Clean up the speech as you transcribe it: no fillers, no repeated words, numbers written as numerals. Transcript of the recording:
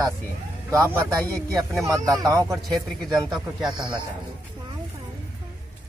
तो आप बताइए कि अपने मतदाताओं और क्षेत्र की जनता को क्या कहना चाहेंगे?